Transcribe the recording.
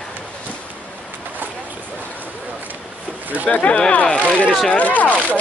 Rebecca, can I get a shot?